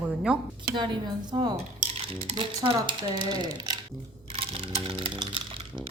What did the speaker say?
거든요. 기다리면서 녹차 라떼.